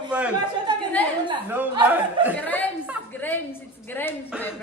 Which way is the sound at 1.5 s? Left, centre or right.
Centre.